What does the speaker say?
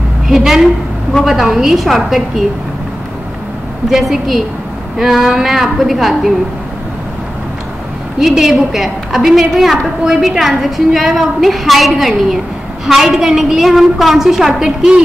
Hidden वो बताऊंगी shortcut की। जैसे कि मैं आपको दिखाती हूँ, ये डे बुक है। अभी मेरे को यहाँ पे कोई भी ट्रांजैक्शन जो है वो अपनी हाइड करनी है। हाइड करने के लिए हम कौन सी शॉर्टकट की